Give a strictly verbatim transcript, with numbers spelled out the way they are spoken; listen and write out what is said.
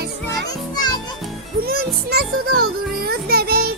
Arkadaşlar, bunun içine su dolduruyoruz. Bebeği.